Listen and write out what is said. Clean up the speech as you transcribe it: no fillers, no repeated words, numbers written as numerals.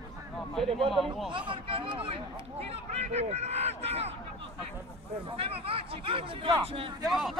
Fede, guardami.